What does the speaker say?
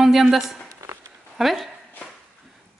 ¿Dónde andas? A ver.